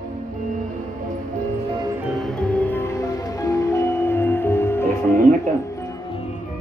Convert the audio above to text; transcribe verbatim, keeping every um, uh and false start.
Are you from Limerick then?